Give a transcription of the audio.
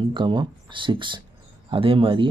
1, 6. அதே மாதிரி.